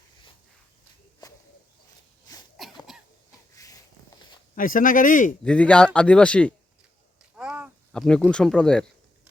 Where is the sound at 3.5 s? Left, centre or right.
Centre.